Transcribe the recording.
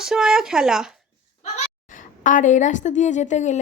সময়ও খেলা। আর এই রাস্তা দিয়ে যেতে গেলে।